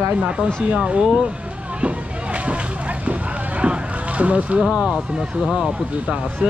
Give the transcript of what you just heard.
来拿东西啊！五，什么时候？什么时候？不知道。